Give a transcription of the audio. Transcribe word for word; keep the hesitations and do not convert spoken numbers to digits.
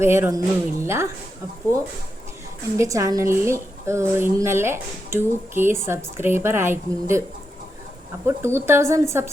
വേറൊന്നുമില്ല. അപ്പോൾ എന്റെ ചാനലിൽ ഇന്നലെ to K subscriber ആയിട്ടുണ്ട്. അപ്പോൾ two thousand subscribe.